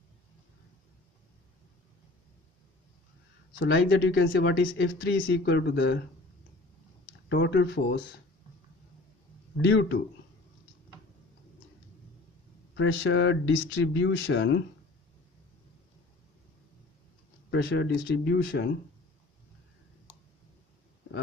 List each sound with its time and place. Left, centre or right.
3.5 s speech: left
7.2 s speech: left
9.7 s speech: left
12.7 s speech: left
17.5 s speech: left